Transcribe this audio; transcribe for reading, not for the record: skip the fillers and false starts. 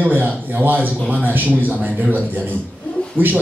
Ya wazi kwa maana ya shughuli za maendeleo ya kijamii. Mwisho.